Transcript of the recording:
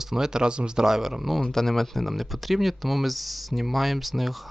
Встановити разом з драйвером. Ну, на даний момент вони нам не потрібні, тому ми знімаємо з них.